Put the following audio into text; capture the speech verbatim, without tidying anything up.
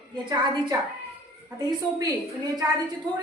याच्या आधीच्या, आता ही सोपी, पण याच्या आधीची थोडी.